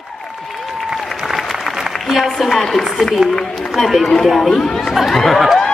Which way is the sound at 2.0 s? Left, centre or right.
Centre.